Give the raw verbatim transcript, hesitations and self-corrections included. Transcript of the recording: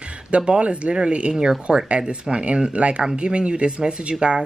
The ball is literally in your court at this point. And like, I'm giving you this message, you guys.